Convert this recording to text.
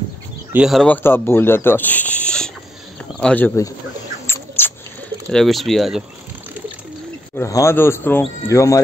ये हर वक्त आप भूल जाते हो। आ जाओ भाई, रैबिट्स भी आ जाओ। और हाँ दोस्तों, जो हमारे।